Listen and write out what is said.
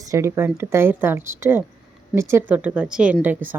Ready பண்ணிட்டு தயிர் தாளிச்சிட்டு மிச்சர் தொட்டுக்க வச்சு இன்றைக்கு.